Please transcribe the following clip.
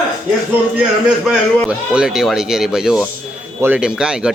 1300 રૂપિયા રમેશભાઈ હલવા. ક્વોલિટી વાળી કેરી ભાઈ, જુઓ, ક્વોલિટીમાં કાંઈ ઘટે.